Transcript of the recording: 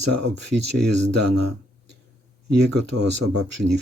Obficie jest dana. Jego to osoba przy nich.